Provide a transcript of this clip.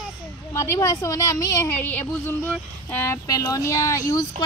মাটি ভৰাইছোঁ মানে আমি হেৰি এইবোৰ যোনবোৰ পেলনীয়া ইউজ।